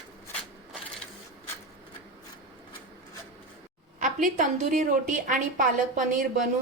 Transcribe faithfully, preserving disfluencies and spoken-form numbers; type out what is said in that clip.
आपली तंदुरी रोटी आणि पालक पनीर बनवून.